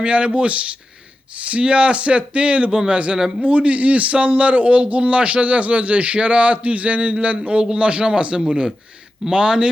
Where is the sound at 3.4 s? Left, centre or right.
Right.